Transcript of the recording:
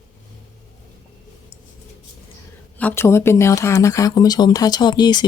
รับชมให้เป็นแนวทางนะคะ คุณผู้ชมถ้าชอบ